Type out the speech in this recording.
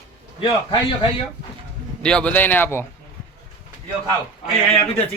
લ્યો, ખાઈ લ્યો, ખાઈ લ્યો. દ્યો, બધાયને આપો. લ્યો, ખાઓ. એ અહીં આપી દો.